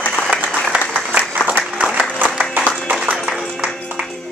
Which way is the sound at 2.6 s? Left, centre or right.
Right.